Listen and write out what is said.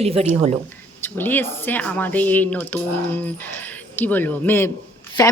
Delivery হলো। চলে এসছে আমাদের নতুন, কি বলবো, মেয়ে।